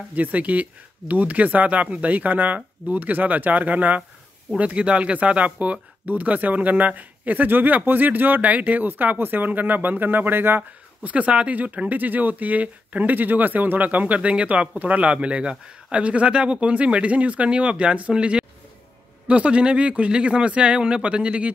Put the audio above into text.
जैसे कि दूध के साथ आप दही खाना, दूध के साथ अचार खाना, उड़द की दाल के साथ आपको दूध का सेवन करना, ऐसे जो भी अपोजिट जो डाइट है उसका आपको सेवन करना बंद करना पड़ेगा। उसके साथ ही जो ठंडी चीज़ें होती है, ठंडी चीज़ों का सेवन थोड़ा कम कर देंगे तो आपको थोड़ा लाभ मिलेगा। अब इसके साथ ही आपको कौन सी मेडिसिन यूज़ करनी है वो आप ध्यान से सुन लीजिए। दोस्तों, जिन्हें भी खुजली की समस्या है उन्हें पतंजलि की